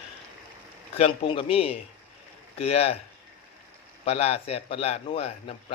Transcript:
เครื่องปรุงก็มีเกลือ ปลาร้าแซ่บปลาร้านัวน้ำปลา